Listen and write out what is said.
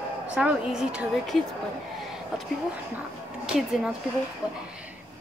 It's not really easy to other kids, but other people, not kids and other people, but.